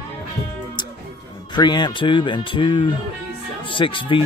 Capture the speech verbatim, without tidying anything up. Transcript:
Preamp tube and two six V.